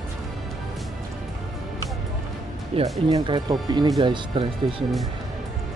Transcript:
Ya, ini yang kayak topi ini guys, train stationnya.